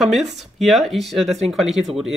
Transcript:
Vermisst. Hier, ich, deswegen Qualität so gut.